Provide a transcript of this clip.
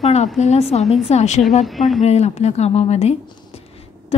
पण आपल्याला स्वामींचा आशीर्वाद पण मिळेल आपल्या कामामध्ये. तर.